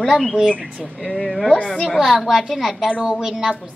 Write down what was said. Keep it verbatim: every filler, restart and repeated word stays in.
Obulamu bwe butyo. Eh, Bwo si bwangu, ate naddala obw'ennaku.